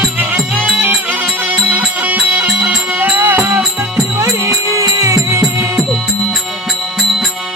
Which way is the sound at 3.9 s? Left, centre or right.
Right.